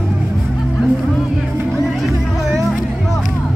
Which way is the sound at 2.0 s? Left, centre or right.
Centre.